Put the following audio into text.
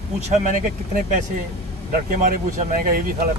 पूछा मैंने कहा कितने पैसे, डर के मारे पूछा, मैंने कहा ये भी साला।